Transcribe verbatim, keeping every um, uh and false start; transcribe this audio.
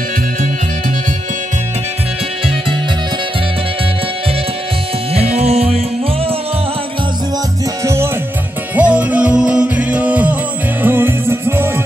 Nemoj momak nazivati ko je poljubio djevojku tvoju.